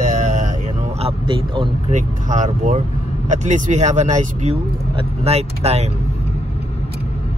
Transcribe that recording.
Update on Creek Harbor. At least we have a nice view at night time.